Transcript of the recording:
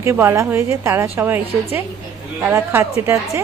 বলা হয়েছে, তারা সবাই এসেছে, তারা খাচ্ছে টাচ্ছে।